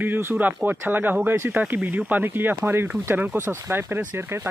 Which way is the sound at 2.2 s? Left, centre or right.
Right.